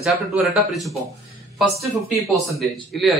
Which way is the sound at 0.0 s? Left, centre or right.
Centre.